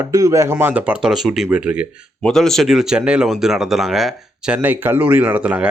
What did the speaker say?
படு வேகமாக அந்த படத்தோட ஷூட்டிங் போயிட்டுருக்கு. முதல் ஷெட்யூல் சென்னையில் வந்து நடத்துனாங்க, சென்னை கல்லூரியில் நடத்துனாங்க.